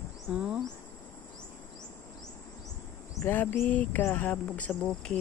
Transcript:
Oh. Grabe kahabog sa bukid.